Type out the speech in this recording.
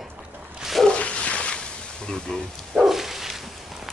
Other dog.